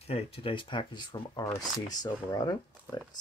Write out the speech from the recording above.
Okay, today's package is from RC Silverado. Let's